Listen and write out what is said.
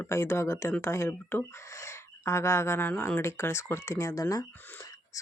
ಇದು ಆಗುತ್ತೆ ಅಂತ ಹೇಳಿಬಿಟ್ಟು ಆಗಾಗ ನಾನು ಅಂಗಡಿಗೆ ಕಳಿಸ್ಕೊಡ್ತೀನಿ ಅದನ್ನು.